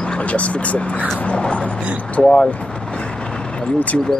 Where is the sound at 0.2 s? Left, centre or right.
Left.